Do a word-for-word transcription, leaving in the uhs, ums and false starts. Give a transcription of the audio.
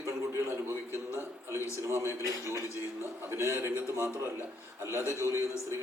പെൺകുട്ടികൾ അനുഭവിക്കുന്ന, അല്ലെങ്കിൽ സിനിമാ മേഖലയിൽ ജോലി ചെയ്യുന്ന, അഭിനയ രംഗത്ത് മാത്രമല്ല, അല്ലാതെ ജോലി ചെയ്യുന്ന സ്ത്രീകൾ.